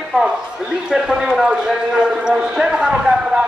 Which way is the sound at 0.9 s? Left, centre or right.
Centre.